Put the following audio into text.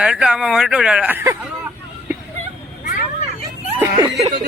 આમાં મોટું દાદા.